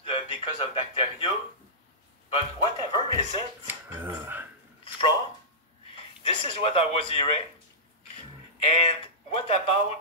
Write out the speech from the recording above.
Because of bacteria, but whatever is it from, this is what I was hearing. And what about